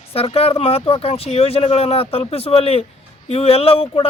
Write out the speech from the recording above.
ಸರ್ಕಾರದ ಮಹತ್ವಾಕಾಂಕ್ಷಿ ಯೋಜನೆಗಳನ್ನು ತಲುಪಿಸುವಲ್ಲಿ ಇವೆಲ್ಲವೂ ಕೂಡ.